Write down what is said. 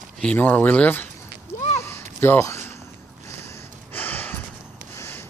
You know where we live? Yes. Go.